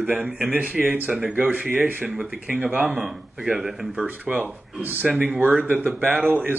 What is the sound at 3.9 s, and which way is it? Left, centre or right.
Speech, right.